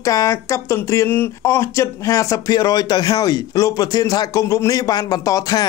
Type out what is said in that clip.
ការកាប់ទន្ទ្រានអស់ជិត 50% ទៅហើយ។ លោកប្រធានសហគមន៍រូបនេះបានបន្តថា។